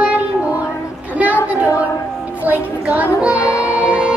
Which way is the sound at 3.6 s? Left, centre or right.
Right.